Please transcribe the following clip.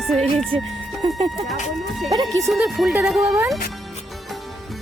হয়ে গেছে। এটা কি সুন্দর ফুলটা দেখো বাবা।